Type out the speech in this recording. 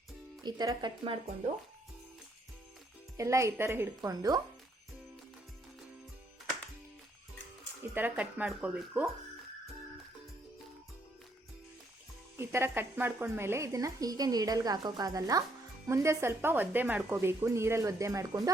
ಈ ಥರ ಕಟ್ ಮಾಡಿಕೊಂಡು ಎಲ್ಲ ಈ ಥರ ಹಿಡ್ಕೊಂಡು ಈ ಥರ ಕಟ್ ಮಾಡ್ಕೋಬೇಕು. ಈ ಥರ ಕಟ್ ಮಾಡ್ಕೊಂಡ್ಮೇಲೆ ಇದನ್ನು ಹೀಗೆ ನೀಡಲ್ಗೆ ಹಾಕೋಕ್ಕಾಗಲ್ಲ, ಮುಂದೆ ಸ್ವಲ್ಪ ಒದ್ದೆ ಮಾಡ್ಕೋಬೇಕು. ನೀರಲ್ಲಿ ಒದ್ದೆ ಮಾಡಿಕೊಂಡು.